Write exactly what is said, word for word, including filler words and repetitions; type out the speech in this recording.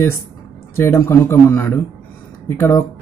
చేయడం కనుక్కోమన్నాడు. ఇక్కడ.